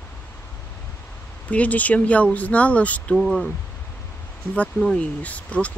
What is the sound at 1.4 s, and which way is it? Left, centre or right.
Speech, centre.